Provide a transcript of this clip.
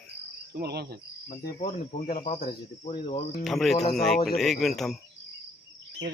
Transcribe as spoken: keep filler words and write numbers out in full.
तुम्हाला कोण सांगितलं? मग ते पोरांनी फोन केला पाथरायचे ते पोरी वाळू. थांब रे, थांब ना, एक मिनिट, एक मिनिट थांब.